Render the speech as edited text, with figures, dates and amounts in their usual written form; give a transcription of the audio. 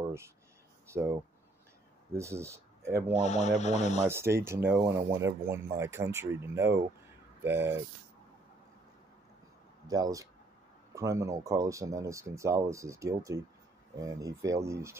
First. So this is everyone. I want everyone in my state to know, and I want everyone in my country to know that Dallas criminal Carlos Jimenez Gonzalez is guilty, and he failed these.